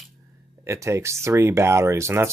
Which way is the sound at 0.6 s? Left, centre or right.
Right.